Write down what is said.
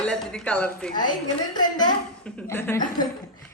എല്ലാത്തിനും കളർ. ഇങ്ങനെ ട്രെൻഡാ.